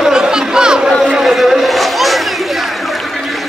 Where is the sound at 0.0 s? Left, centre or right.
Centre.